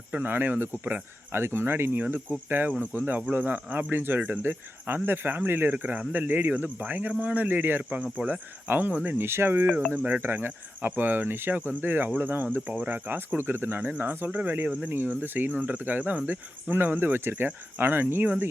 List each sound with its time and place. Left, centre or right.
0.1 s speech: right
5.7 s speech: right